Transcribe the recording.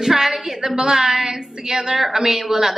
Trying to get the blinds together. I mean, well, not